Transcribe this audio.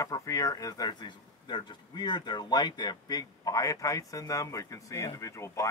Porphyry is they're just weird, they're light, they have big biotites in them. You can see individual